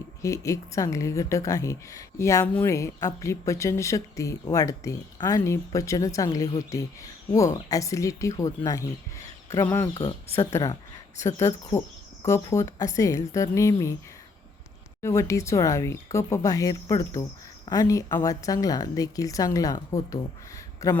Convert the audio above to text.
हे एक चांगले घटक आहे. यामुळे आपली पचनशक्ती वाढते आणि पचन चांगले होते व ॲसिडिटी होत नाही. क्रमांक 17, सतत कफ होत असेल तर नेहमी वटी चोळावी. कफ बाहेर पडतो आणि आवाज चांगला देखील चांगला होतो. क्रमांक.